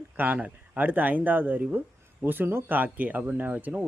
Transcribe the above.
காணல். அடுத்து ஐந்தாவது அறிவு உசுனு காக்கே அப்படின்னு வச்சுக்கணும்.